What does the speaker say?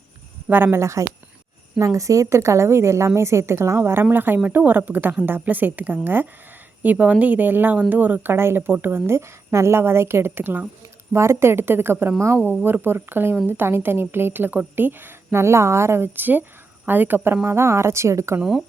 வரமிளகாய். நாங்கள் சேர்த்துருக்க அளவு இது எல்லாமே சேர்த்துக்கலாம். வரமிளகாய் மட்டும் உரப்புக்கு தகுந்தாப்புல சேர்த்துக்கோங்க. இப்போ வந்து இதையெல்லாம் வந்து ஒரு கடாயில் போட்டு வந்து நல்லா வதக்கி எடுத்துக்கலாம். வறுத்து எடுத்ததுக்கப்புறமா ஒவ்வொரு பொருட்களையும் வந்து தனித்தனி பிளேட்டில் கொட்டி நல்லா ஆற வச்சு அதுக்கப்புறமா தான் அரைச்சி எடுக்கணும்.